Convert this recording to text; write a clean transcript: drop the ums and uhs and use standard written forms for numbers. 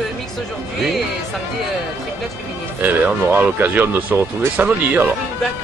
Mix aujourd'hui et samedi triplette féminine. Eh bien, on aura l'occasion de se retrouver samedi alors. D'accord.